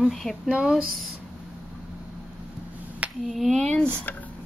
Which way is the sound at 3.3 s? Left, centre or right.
Centre.